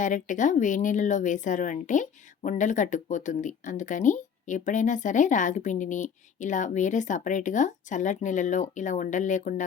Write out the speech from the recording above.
డైరెక్ట్గా వేడి నీళ్ళలో వేశారు అంటే ఉండలు కట్టుకుపోతుంది. అందుకని ఎప్పుడైనా సరే రాగి పిండిని ఇలా వేరే సపరేట్గా చల్లటి నీళ్ళల్లో ఇలా ఉండలు లేకుండా.